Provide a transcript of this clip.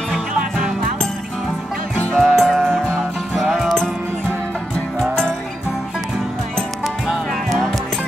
Goodbye to flowers and goodbye to you.